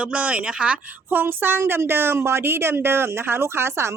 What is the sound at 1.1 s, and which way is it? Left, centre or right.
Speech, right.